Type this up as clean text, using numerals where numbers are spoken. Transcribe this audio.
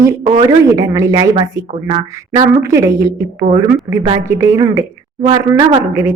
ഓരോയിടങ്ങളിലായി വസിക്കുന്ന നമുക്കിടയിൽ ഇപ്പോഴും വിഭാഗീയതയുണ്ട്. വർണ്ണ വർഗ.